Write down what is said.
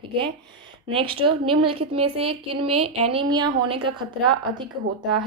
ठीक है, नेक्स्ट, निम्नलिखित में से किन में एनीमिया होने का खतरा अधिक होता है?